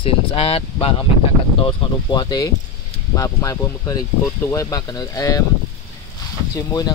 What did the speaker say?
ស៊ីនស្អាតបាទអត់មានការកាត់តស្ងោដូរពណ៌ទេបាទពុកម៉ែបងប្អូនមើលឃើញលេខកូដទូហើយបាទកនៅអែមជាមួយនឹង។